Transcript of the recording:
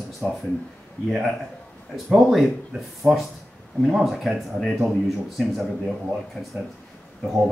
Stuff. And yeah, it's probably the first. I mean, when I was a kid, I read all the usual, same as everybody, a lot of kids did, The Hobbit.